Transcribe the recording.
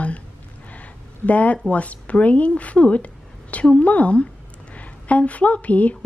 Dad was bringing food to Mom, and Floppy.